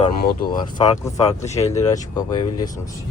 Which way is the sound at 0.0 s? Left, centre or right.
Left.